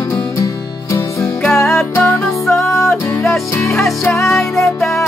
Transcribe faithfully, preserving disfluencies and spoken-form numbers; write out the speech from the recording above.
スカートの裾濡らしはしゃいでた。